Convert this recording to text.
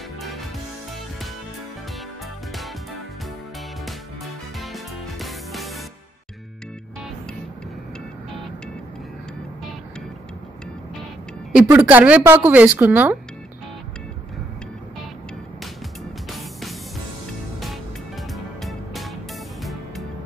ఇప్పుడు కరివేపాకు వేసుకుందాం.